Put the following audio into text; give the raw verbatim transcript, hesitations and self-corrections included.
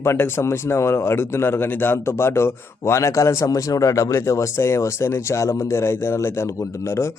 పంటకు సంబంధించిన అడుగుతున్నారు. కానీ దాంతోపాటు వానాకాలం సంబంధించిన కూడా డబ్బులు అయితే వస్తాయి వస్తాయని చాలామంది రైతన్నలు అయితే అనుకుంటున్నారు.